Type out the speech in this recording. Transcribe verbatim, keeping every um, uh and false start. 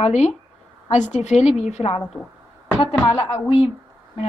عليه، عايزه تقفلي بيقفل على طول. خدت معلقه وي من.